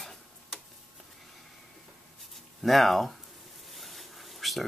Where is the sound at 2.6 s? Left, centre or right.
Centre.